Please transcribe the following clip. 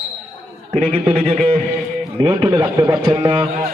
তিনি কিন্তু নিজেকে নিয়ন্ত্রণে রাখতে পারছেন না।